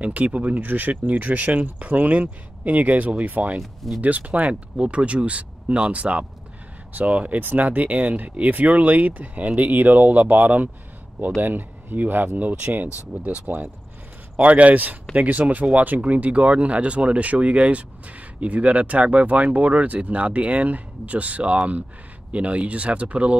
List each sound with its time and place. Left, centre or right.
0.0 s speech: right
0.6 s speech: right
11.3 s speech: right
12.8 s speech: right